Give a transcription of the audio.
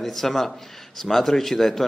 Zajednicama, smatrajući da je to